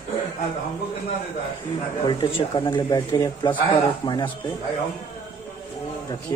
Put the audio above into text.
Voltage check करने के लिए बैटरी एक प्लस पर एक माइनस पे रखिए।